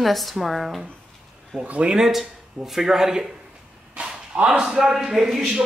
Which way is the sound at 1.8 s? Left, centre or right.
Centre.